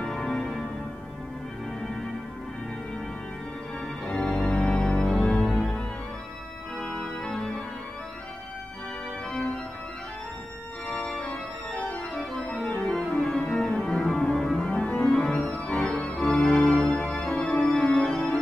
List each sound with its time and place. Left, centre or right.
0.0 s music: centre
4.0 s organ: centre
10.9 s organ: centre
12.8 s music: centre
15.6 s organ: centre